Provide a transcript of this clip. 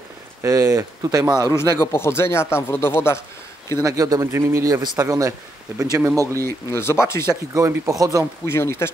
Tutaj ma różnego pochodzenia, tam w rodowodach, kiedy na giełdę będziemy mieli je wystawione, będziemy mogli zobaczyć, z jakich gołębi pochodzą. Później o nich też.